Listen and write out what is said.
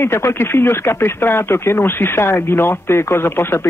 A qualche figlio scapestrato che non si sa di notte cosa possa